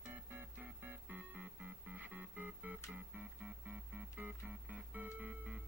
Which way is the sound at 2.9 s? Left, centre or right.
Right.